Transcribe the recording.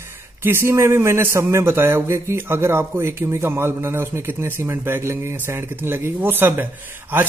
किसी में भी मैंने सब में बताया होगा कि अगर आपको एक क्यूमी का माल बनाना है उसमें कितने सीमेंट बैग लगेंगे, सैंड कितनी लगेगी, वो सब है। आज।